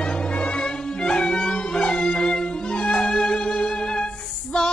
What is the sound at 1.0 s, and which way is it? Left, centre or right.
Music, centre.